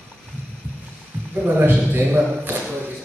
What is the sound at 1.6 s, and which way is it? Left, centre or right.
A man's voice, right.